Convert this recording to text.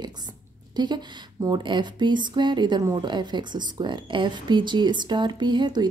X, ठीक है। Mode F P square, इधर mod f x square, f p g star p है तो।